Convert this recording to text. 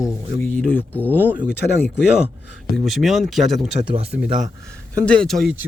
여기 1569 여기 차량 있고요. 여기 보시면 기아 자동차 들어왔습니다. 현재 저희